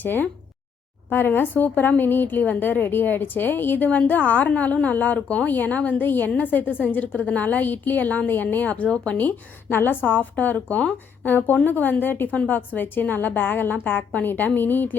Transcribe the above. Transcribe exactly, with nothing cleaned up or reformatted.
பாருங்கள், சூப்பராக மினி இட்லி வந்து ரெடி ஆகிடுச்சு. இது வந்து ஆறு நாளும் நல்லாயிருக்கும். ஏன்னா வந்து எண்ணெய் சேர்த்து செஞ்சுருக்கிறதுனால இட்லி எல்லாம் அந்த எண்ணெயை அப்சர்வ் பண்ணி நல்லா சாஃப்டாக இருக்கும். பொண்ணுக்கு வந்து டிஃபன் பாக்ஸ் வச்சு நல்லா பேக்கெல்லாம் பேக் பண்ணிட்டேன். மினி இட்லி.